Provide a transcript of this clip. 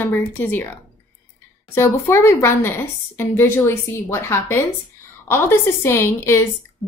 Number to 0. So before we run this and visually see what happens, all this is saying is